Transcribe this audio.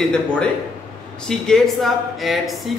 পড়ে। She gets up at 6.